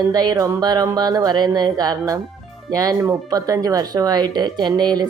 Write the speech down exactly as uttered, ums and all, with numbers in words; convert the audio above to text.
എന്താ ഈ റൊമ്പ റൊമ്പ എന്ന് പറയുന്നത് കാരണം ഞാൻ മുപ്പത്തഞ്ച് വർഷമായിട്ട് ചെന്നൈയിൽ.